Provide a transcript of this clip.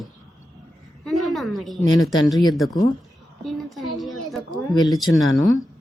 నన్ను నమ్ముడి. నేను తండ్రి యొద్దకు నేను తండ్రి యొద్దకు వెళ్ళుచున్నాను.